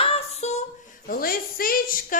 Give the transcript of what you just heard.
Часу лисичка.